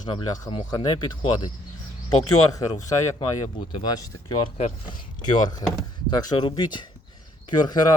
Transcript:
Бляха-муха, не підходить. По кьорхеру все як має бути. Бачите, кьорхер, кьорхер. Так що робіть кьорхера.